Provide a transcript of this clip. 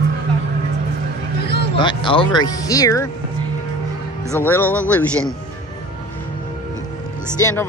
But over here is a little illusion. Stand over.